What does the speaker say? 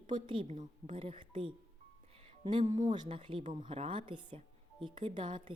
Потрібно берегти. Не можна хлібом гратися і кидатися.